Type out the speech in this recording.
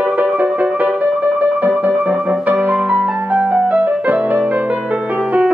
(no speech)